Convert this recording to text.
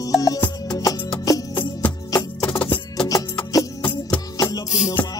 Pull up in the white.